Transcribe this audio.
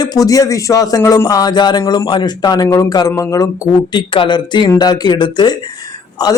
പുതിയ വിശ്വാസങ്ങളും ആചാരങ്ങളും അനുഷ്ഠാനങ്ങളും കർമ്മങ്ങളും കൂട്ടിക്കലർത്തി ഉണ്ടാക്കിയെടുത്ത് അത്.